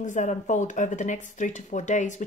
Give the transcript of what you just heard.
That unfold over the next 3 to 4 days, which